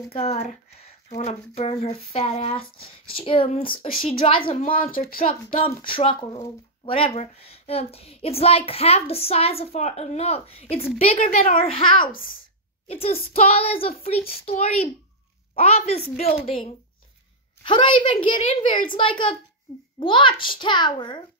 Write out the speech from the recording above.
God, I want to burn her fat ass. She drives a monster truck, dump truck, or whatever. It's like half the size of our... No, it's bigger than our house. It's as tall as a 3-story office building. How do I even get in there? It's like a watchtower.